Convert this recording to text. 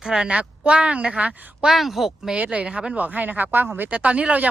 ธารณะกว้างนะคะ กว้าง 6 เมตรเลยนะคะเป็นบอกให้นะคะ กว้าง6เมตร แต่ตอนนี้เรายัง